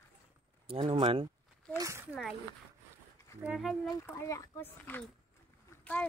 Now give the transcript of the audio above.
Ngano man? Nice man. Nahan man ko ala ko sleep.